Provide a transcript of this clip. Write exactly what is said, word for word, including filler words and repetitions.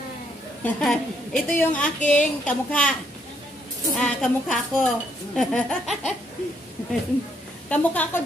Ito yung aking kamukha. Ah, kamukha ko. Kamukha ko.